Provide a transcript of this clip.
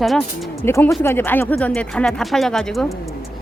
원? 근데 건고추가 이제 많이 없어졌네. 다 팔려가지고.